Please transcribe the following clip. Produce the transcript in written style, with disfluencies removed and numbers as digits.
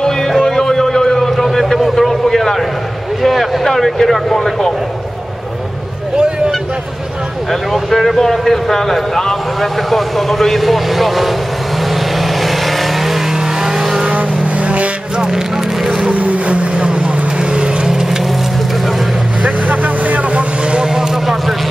Oj, oj, oj, oj, oj, undrar om det inte motorroll på G där. Jäklar vilken rökmoln det kom. Eller också är det bara tillfället. Ja, vänster 17 och Louise Forsblom. 650 i alla fall på andra platsen.